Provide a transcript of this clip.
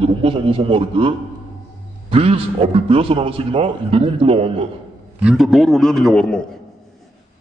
ரொம்ப சந்தோஷமா இருக்கு. ப்ளீஸ் அப்படி பேச நினைச்சீங்கன்னா இந்த ரூம்குள்ள வாங்க. இந்த டோர் வழியா நீங்க வரலாம்.